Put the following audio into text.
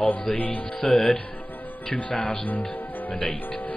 Of the 3rd, 2008.